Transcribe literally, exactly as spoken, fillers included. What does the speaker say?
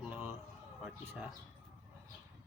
Ng part isa.